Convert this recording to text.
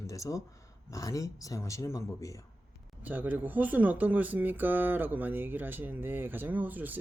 데서 많이 사용하시는 방법이에요. 자, 그리고 호스는 어떤 걸 씁니까? 라고 많이 얘기를 하시는데 가정용 호스를